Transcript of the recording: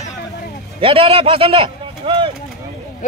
De, de, de, first time de.